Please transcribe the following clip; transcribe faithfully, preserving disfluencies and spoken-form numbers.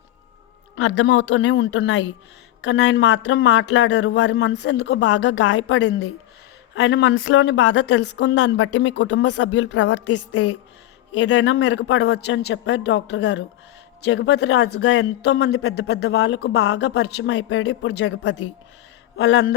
అర్థమవుతూనే ఉంటున్నాయి. కానీ ఆయన మాత్రం మాట్లాడరు. వారి మనసు ఎందుకో బాగా గాయపడింది. ఆయన మనసులోని బాధ తెలుసుకుని దాన్ని బట్టి మీ కుటుంబ సభ్యులు ప్రవర్తిస్తే ఏదైనా మెరుగుపడవచ్చు అని చెప్పారు డాక్టర్ గారు. జగపతి రాజుగా ఎంతోమంది పెద్ద పెద్ద వాళ్ళకు బాగా పరిచయం అయిపోయాడు ఇప్పుడు జగపతి. వాళ్ళందరూ.